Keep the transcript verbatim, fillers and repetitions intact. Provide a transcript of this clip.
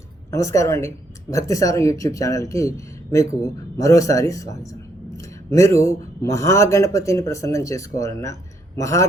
నమస్కారం అండి. భక్తిసారం యూట్యూబ్ ఛానల్కి మీకు మరోసారి స్వాగతం. మీరు మహాగణపతిని ప్రసన్నం చేసుకోవాలన్నా, మహా.